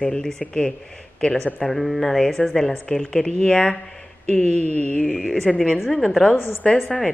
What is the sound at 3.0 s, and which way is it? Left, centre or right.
Speech, left.